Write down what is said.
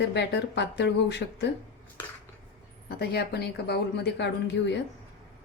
तर बॅटर पातळ होऊ शकतं. आता हे आपण एका बाउलमध्ये काढून घेऊयात.